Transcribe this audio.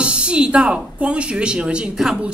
细到光学显微镜看不。